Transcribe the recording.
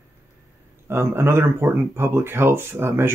Another important public health measure.